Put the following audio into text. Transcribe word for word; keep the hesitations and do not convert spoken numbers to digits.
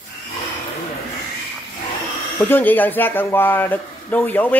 Cô chú anh chị gần xa cần bò đực đuôi vỗ bé.